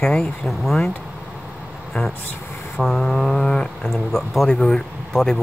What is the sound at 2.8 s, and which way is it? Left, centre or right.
Speech, centre.